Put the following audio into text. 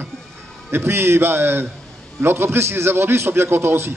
Et puis, l'entreprise qui les a vendus, ils sont bien contents aussi.